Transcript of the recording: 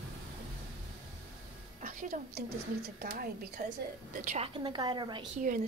I actually don't think this needs a guide because the track and the guide are right here, and